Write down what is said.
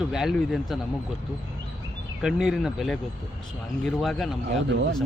Value ಇದೆ ಅಂತ ನಮಗೆ ಗೊತ್ತು, ಕಣ್ಣೀರಿನ ಬೆಲೆ ಗೊತ್ತು. ಸೊ ಹಂಗಿರುವಾಗ ನಮ್ಗೆ ಯಾವುದೇ ರೀತಿ.